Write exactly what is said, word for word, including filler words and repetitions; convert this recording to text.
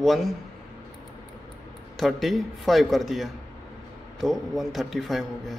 One thirty five कर दिया तो one thirty five हो गया।